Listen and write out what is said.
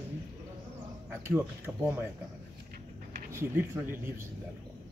Akiwa katika boma ya gavana. She literally lives in that home.